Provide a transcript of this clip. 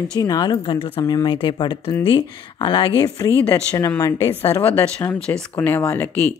నుంచి 4 గంటల సమయం అయితే పడుతుంది. అలాగే ఫ్రీ దర్శనం అంటే సర్వదర్శనం చేసుకునే వాళ్ళకి.